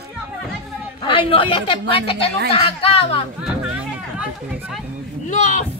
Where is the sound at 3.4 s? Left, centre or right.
Centre.